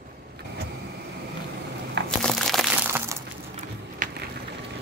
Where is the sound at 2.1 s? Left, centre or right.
Centre.